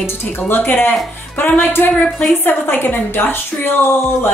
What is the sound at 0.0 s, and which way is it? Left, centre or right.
Speech, left.